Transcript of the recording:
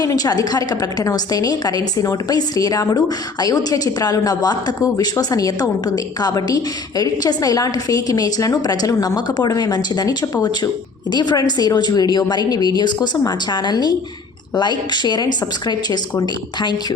నుంచి అధికారిక ప్రకటన వస్తేనే కరెన్సీ నోటుపై శ్రీరాముడు, అయోధ్య చిత్రాలున్న వార్తకు విశ్వసనీయత ఉంటుంది. కాబట్టి ఎడిట్ చేసిన ఇలాంటి ఫేక్ ఇమేజ్లను ప్రజలు నమ్మకపోవడమే మంచిదని చెప్పవచ్చు. ఇది ఫ్రెండ్స్ ఈరోజు వీడియో. మరిన్ని వీడియోస్ కోసం మా ఛానల్ని like, share and subscribe చేసుకోండి. Thank you.